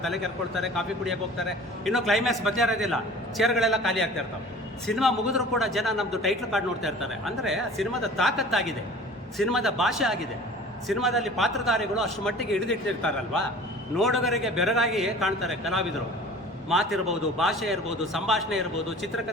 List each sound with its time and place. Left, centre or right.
0.0 s a man's voice: centre